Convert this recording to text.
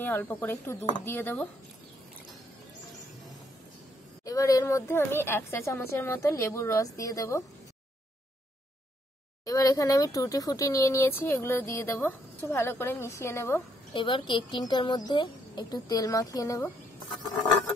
অল্প করে একটু দুধ দিয়ে দেব। এবার এর মধ্যে আমি 1 চা চামচের মতো লেবুর রস দিয়ে দেব। এবার এখানে আমি টুটি ফুটি নিয়ে নিয়েছি, এগুলো দিয়ে দেবো। একটু ভালো করে মিশিয়ে নেব। এবার কেক টিনটার মধ্যে একটু তেল মাখিয়ে নেব।